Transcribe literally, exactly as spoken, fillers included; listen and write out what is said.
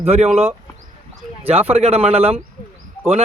ఆధ్వర్యంలో జాఫర్గఢ మండలం కోన.